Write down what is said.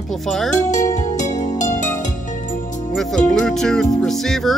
Amplifier with a Bluetooth receiver.